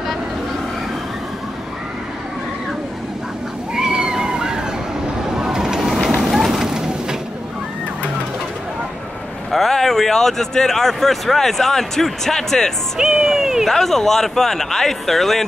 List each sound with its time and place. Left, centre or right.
3.7 s cat: centre
5.3 s vehicle: centre
6.3 s a sound: centre
9.5 s speech: centre
13.0 s music: centre
13.7 s speech: centre